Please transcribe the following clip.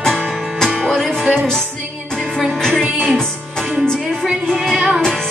What if they're singing different creeds and different hymns?